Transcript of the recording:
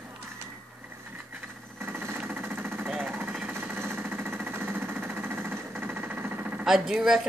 I do reckon.